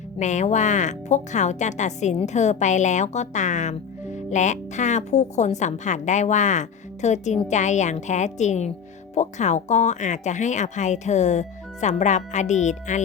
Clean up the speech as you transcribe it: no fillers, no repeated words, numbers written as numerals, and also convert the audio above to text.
แม้ว่าพวกเขาจะตัดสินเธอไปแล้วก็ตาม และถ้าผู้คนสัมผัสได้ว่าเธอจริงใจอย่างแท้จริง พวกเขาก็อาจจะให้อภัยเธอสำหรับอดีตอัน